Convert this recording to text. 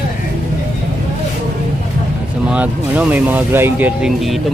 Sa mga ano, may mga grinder din dito.